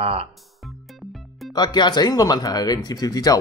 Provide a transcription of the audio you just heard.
但係阿仔應該問題係你唔貼貼紙真係。